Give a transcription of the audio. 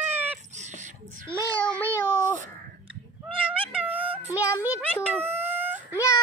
Meow meow. Meow Mithu. Meow.